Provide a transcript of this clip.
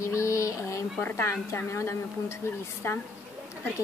E importanti, almeno dal mio punto di vista, perché